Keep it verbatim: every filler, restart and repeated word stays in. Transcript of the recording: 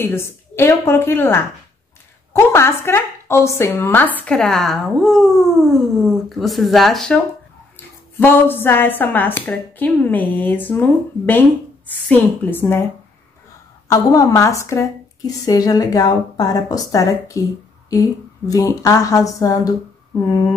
Eu coloquei lá, com máscara ou sem máscara? Uh, o que vocês acham? Vou usar essa máscara aqui mesmo, bem simples, né? Alguma máscara que seja legal para postar aqui e vim arrasando.